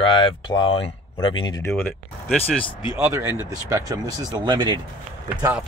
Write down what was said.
Drive, plowing, whatever you need to do with it. This is the other end of the spectrum. This is the limited, the top.